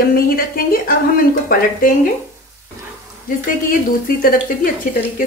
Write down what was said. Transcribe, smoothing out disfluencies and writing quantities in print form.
में ही रखेंगे। अब हम इनको पलट देंगे जिससे कि ये दूसरी तरफ से भी अच्छे तरीके।